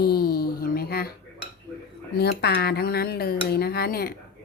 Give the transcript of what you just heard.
นี่เห็นไหมคะ เนื้อปลาทั้งนั้นเลยนะคะ เนี่ย